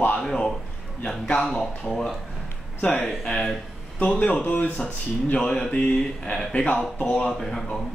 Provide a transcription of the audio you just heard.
話呢度人間樂土啦，即係都呢度都實踐咗有啲比較多啦，比香港。